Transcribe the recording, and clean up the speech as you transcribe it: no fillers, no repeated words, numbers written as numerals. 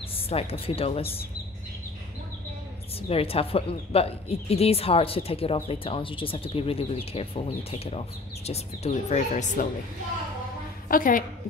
It's like a few dollars. It's very tough, but it is hard to take it off later on. So you just have to be really, really careful when you take it off. Just do it very, very slowly. Okay.